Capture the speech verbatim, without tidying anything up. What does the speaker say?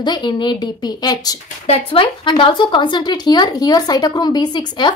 The N A D P H. That's why, and also concentrate here, here cytochrome B six F.